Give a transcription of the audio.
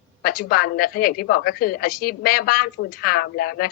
ปัจจุบันนะคะอย่างที่บอกก็คืออาชีพแม่บ้าน full time แล้วนะคะ